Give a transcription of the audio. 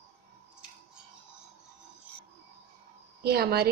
ये हमारी।